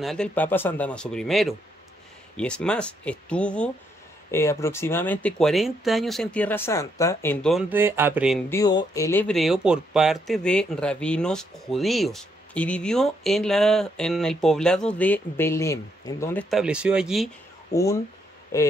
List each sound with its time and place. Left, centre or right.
0.0 s speech: centre
8.5 s speech: centre
16.4 s speech: centre
18.5 s speech: centre